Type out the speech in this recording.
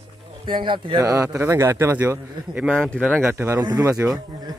Yang sadean. Ternyata nggak ada, Mas yo. Emang dilarang nggak ada warung dulu, Mas yo.